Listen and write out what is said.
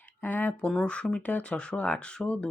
হ্যাঁ, 1500 মিটার, 600, 800।